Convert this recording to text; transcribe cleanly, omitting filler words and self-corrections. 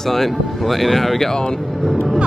Sign. I'll let you know how we get on.